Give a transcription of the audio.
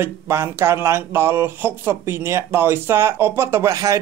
បានកើនឡើងដល់62នាក់ ដោយសារឧបទ្ទវហេតុ។